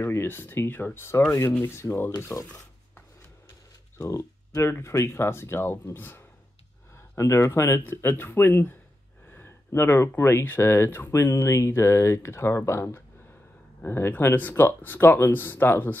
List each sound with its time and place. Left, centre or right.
0.0 s speech: left
4.0 s speech: left